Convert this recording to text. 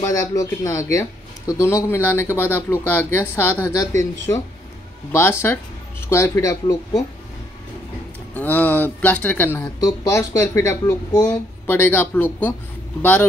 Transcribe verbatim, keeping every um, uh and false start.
बाद आप लोग कितना आ गया, तो दोनों को मिलाने के बाद आप लोग का आ गया सात हज़ार तीन सौ बासठ स्क्वायर फीट आप लोग को प्लास्टर करना है। तो पर स्क्वायर फीट आप लोग को पड़ेगा आप लोग को बारह।